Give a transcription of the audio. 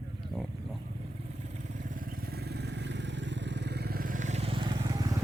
No, no.